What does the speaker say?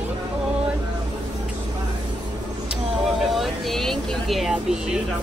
Oh, thank you, Gabby.